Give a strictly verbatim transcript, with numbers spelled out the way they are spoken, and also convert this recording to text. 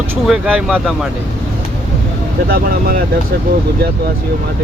ઓછું છે ગાય માતા માટે. છતાં પણ અમારા દર્શકો, ગુજરાતવાસીઓ માટે.